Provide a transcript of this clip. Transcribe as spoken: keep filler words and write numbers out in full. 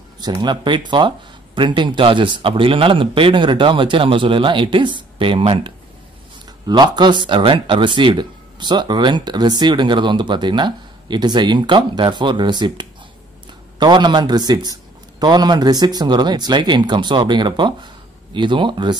சரிங்களா? Paid for printing charges. அப்படி இல்லைனாலும் அந்த பெய்டுங்கிற டேர்ம் வச்சு நம்ம சொல்லலாம், it is payment. Lockers rent received. So rent ரிசீவ்டுங்கிறது வந்து பார்த்தீங்கன்னா it is a income, therefore receipt. Tournament receipts. Tournament ரிசிப்ட்ஸ்ங்கிறது it's like income. So அப்படிங்கிறப்போ இதுவும்.